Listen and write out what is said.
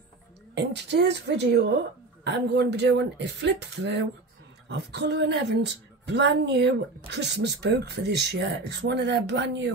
In today's video, I'm going to be doing a flip through of Colouring Heaven's brand new Christmas book for this year. It's one of their brand new